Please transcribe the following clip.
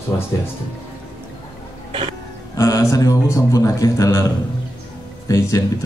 Swastiastu. Sané wau sampun akéh taler kaicén.